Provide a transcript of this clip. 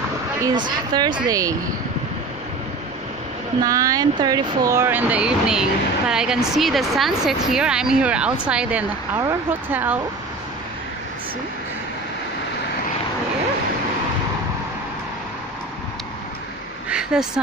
Is Thursday, 9:34 in the evening, but I can see the sunset here. I'm here outside in our hotel. See? Here. The sun.